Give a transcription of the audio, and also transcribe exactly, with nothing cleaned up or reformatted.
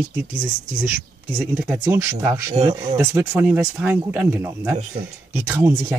Die, dieses, diese, diese Integrationssprachschule, Ja, ja. das wird von den Westfalen gut angenommen. Ne? Das stimmt. Die trauen sich ja.